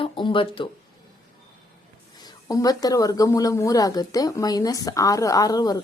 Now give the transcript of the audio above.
9. 9ರ ವರ್ಗಮೂಲ 3 ಆಗುತ್ತೆ. ಮೈನಸ್ 6, 6ರ.